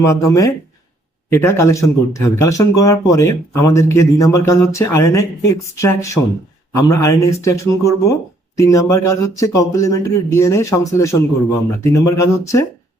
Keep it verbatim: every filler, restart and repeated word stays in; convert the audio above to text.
মাধ্যমে এটা কালেকশন করতে হবে। কালেকশন করার পরে আমাদেরকে দুই নম্বর কাজ হচ্ছে আরএনএ এক্সট্রাকশন। আমরা আরএনএ এক্সট্রাকশন করব। তিন নম্বর কাজ হচ্ছে কমপ্লিমেন্টারি ডিএনএ সংশ্লেষণ করব আমরা। তিন নম্বর কাজ হচ্ছে।